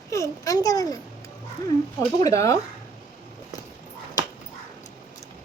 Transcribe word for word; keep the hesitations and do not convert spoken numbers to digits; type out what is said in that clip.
হ্যাঁ, আমি দেবো না। হুম, অল্প করে দাও।